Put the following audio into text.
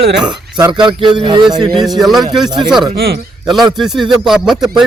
ಸರ್ಕಾರ ಕೇಳಿದ್ವಿ, AC DC ಎಲ್ಲರೂ ತಿಳಿಸ್ತೀವಿ ಸರ್. ಎಲ್ಲರೂ ತಿಳಿಸಿ ಇದೇ ಮತ್ತೆ ಪೈಪ್.